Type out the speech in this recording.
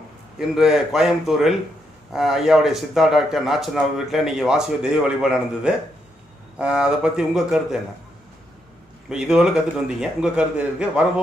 இன்று கோயம்புத்தூரில் ஐயாவுடைய சித்தா டாக்டர் நாச்சன் அவர் வீட்டில் இன்றைக்கி வாசிய தெய்வ வழிபாடு நடந்தது. அதை பற்றி உங்கள் கருத்து என்ன? இப்போ இதுவரை கற்றுட்டு வந்தீங்க, உங்கள் கருத்து இருக்குது. வரும்போது.